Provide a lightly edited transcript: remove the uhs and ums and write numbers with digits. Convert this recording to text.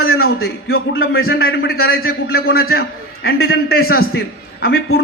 नव्हते किंवा कुठलं पेशंट ॲडमिट करायचे, कुठल्या कोणाच्या अँटीजन टेस्ट असतील, आम्ही पूर्ण.